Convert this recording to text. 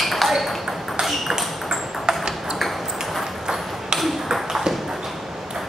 Hay.